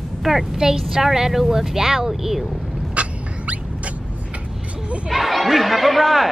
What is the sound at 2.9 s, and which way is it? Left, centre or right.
Rodents, right.